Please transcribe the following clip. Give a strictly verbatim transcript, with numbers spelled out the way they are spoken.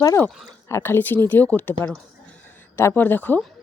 পারো, আর খালি চিনি দিয়েও করতে পারো। তারপর দেখো।